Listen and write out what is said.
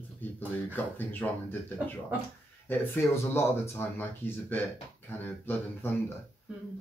For people who got things wrong and did things wrong. It feels a lot of the time like he's a bit kind of blood and thunder.